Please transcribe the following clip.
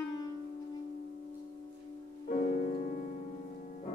(no speech)